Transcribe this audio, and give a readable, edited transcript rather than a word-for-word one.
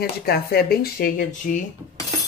De café bem cheia de